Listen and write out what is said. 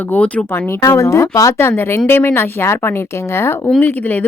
Go through பண்ணிட்டு நான் வந்து பார்த்த அந்த ரெண்டையுமே நான் ஷேர் பண்ணியிருக்கேங்க. உங்களுக்கு இதில் எது